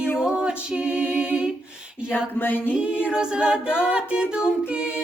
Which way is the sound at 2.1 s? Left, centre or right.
Left.